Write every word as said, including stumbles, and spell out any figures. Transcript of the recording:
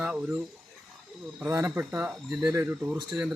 ഒരു പ്രധാനപ്പെട്ട ജില്ലയിലെ ഒരു ടൂറിസ്റ്റ് കേന്ദ്രം.